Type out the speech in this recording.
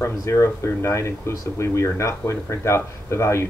From 0 through 9 inclusively, we are not going to print out the value.